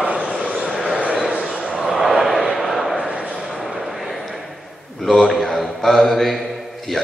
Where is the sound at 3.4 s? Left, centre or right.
Centre.